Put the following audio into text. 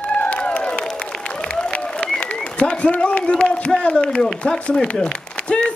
Tack för en underbar kväll, Öregrund. Tack så mycket. Tusen.